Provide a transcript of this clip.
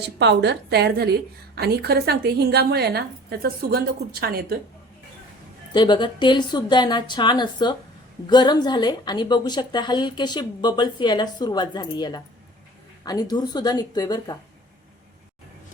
अशी पावडर तयार झाली आणि खरं सांगते, हिंगामुळे आहे ना त्याचा सुगंध खूप छान येतोय. ते बघा, तेल सुद्धा आहे ना छान असं गरम झालंय आणि बघू शकता हलकेसे बबल्स यायला सुरुवात झाली याला आणि धूर सुद्धा निघतोय बरं का.